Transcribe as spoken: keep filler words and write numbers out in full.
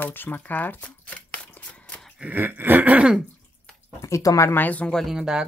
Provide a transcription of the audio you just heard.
A última carta. E tomar mais um golinho d'água.